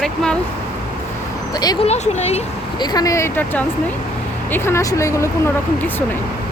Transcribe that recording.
হরেক মাল। তো এগুলো আসলেই এখানে এটার চান্স নেই, এখানে আসলে এগুলো কোনো রকম কিছু নেই।